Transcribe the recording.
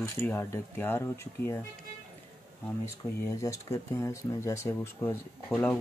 दूसरी hard disk तैयार हो चुकी है। हम इसको ये एडजस्ट करते हैं इसमें, जैसे उसको खोला।